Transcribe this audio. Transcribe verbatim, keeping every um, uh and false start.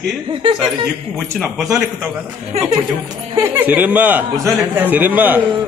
సరే, ఎక్కువ వచ్చిన భుజాలు ఎక్కుతావు కదా, అప్పుడు చెబుతా. సిరిమ్మ. భుజాలు ఎక్కుతావు. సిరిమ్మ.